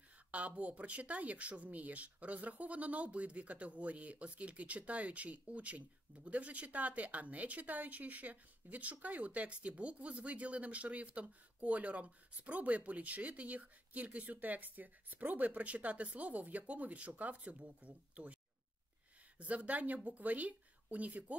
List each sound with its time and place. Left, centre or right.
0.3 s a woman's voice: right